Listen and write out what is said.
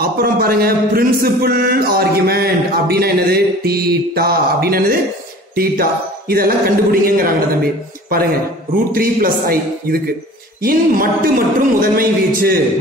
அப்புறம் பாருங்க, principal argument அப்படின்னா என்னது? டீட்டா. அப்படின்னா என்னது? டீட்டா. இதெல்லாம் கண்டுபிடிங்கிறாங்க தம்பி. பாருங்க, √3 பிளஸ் ஐ இதுக்கு இன் மட்டு மற்றும் முதன்மை வீச்சு.